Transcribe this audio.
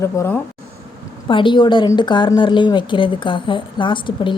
போகிறோம். படியோட ரெண்டு கார்னர்லேயும் வைக்கிறதுக்காக லாஸ்ட் படியில்.